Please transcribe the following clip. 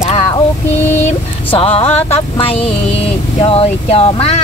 Đạo kim xỏ tóc mây rồi cho má.